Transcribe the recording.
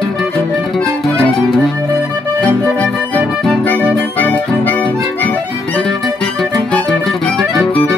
(no speech)